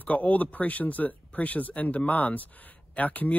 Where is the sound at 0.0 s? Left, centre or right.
Left.